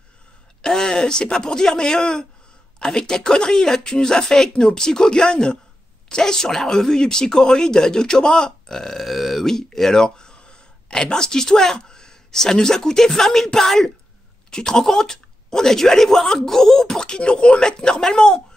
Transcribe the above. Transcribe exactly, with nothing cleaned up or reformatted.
Euh, c'est pas pour dire, mais euh, avec ta connerie là que tu nous as fait avec nos psychoguns, tu sais, sur la revue du psychoroïde de Cobra. Euh, oui, et alors? Eh ben, cette histoire, ça nous a coûté vingt mille balles. Tu te rends compte? On a dû aller voir un gourou pour qu'il nous remette normalement.